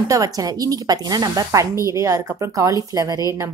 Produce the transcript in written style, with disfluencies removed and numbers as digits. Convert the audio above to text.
Our channel. இன்றைக்கி பார்த்தீங்கன்னா நம்ம பன்னீர், அதுக்கப்புறம் காலிஃப்ளவரு, நம்ம